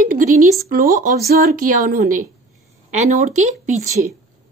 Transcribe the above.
Greenish glow observe किया उन्होंने anode के पीछे।